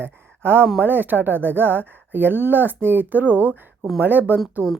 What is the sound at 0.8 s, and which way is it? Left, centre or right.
Speech, right.